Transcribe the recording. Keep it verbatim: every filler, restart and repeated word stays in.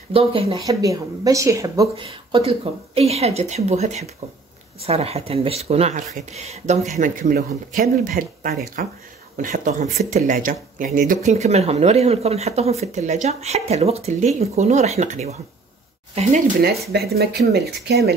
Donc هنا حبيهم باش يحبوك. قلت لكم اي حاجة تحبوها تحبكم صراحة، باش تكونوا عارفين. Donc هنا نكملوهم كامل بهذه الطريقة ونحطوهم في الثلاجة. يعني دوك نكملهم نوريهم لكم، نحطوهم في الثلاجة حتى الوقت اللي نكونوا راح نقليوهم. هنا البنات بعد ما كملت كامل.